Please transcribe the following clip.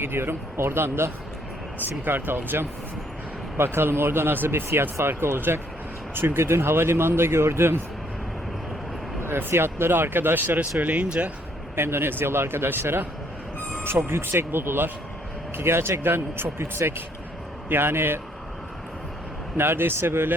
Gidiyorum. Oradan da sim kart alacağım. Bakalım orada nasıl bir fiyat farkı olacak. Çünkü dün havalimanında gördüğüm fiyatları arkadaşlara söyleyince, Endonezyalı arkadaşlara, çok yüksek buldular. Ki gerçekten çok yüksek. Yani neredeyse böyle.